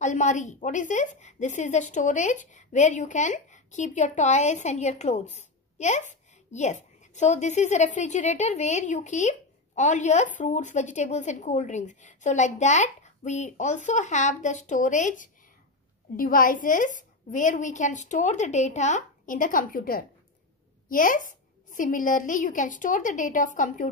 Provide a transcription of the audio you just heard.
Almari. What is this? This is the storage where you can keep your toys and your clothes. Yes? Yes. So this is a refrigerator where you keep all your fruits, vegetables and cold drinks. So like that, we also have the storage devices where we can store the data in the computer. Yes. Similarly, you can store the data of computer.